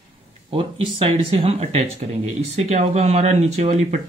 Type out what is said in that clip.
और इस साइड से हम अटैच करेंगे। इससे क्या होगा, हमारा नीचे वाली पट्टी।